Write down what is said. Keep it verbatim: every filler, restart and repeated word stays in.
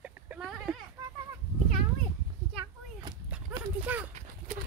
Mà, ta, ta, ta, chào. Chào. Chào.